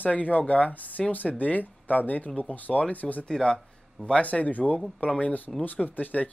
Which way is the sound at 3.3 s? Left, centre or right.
Centre.